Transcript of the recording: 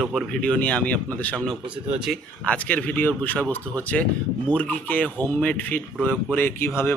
উপর ভিডিও নিয়ে আমি আপনাদের সামনে উপস্থিত হয়েছি। আজকের ভিডিওর বিষয়বস্তু হচ্ছে মুরগিকে হোমমেড ফিড প্রয়োগ করে কিভাবে।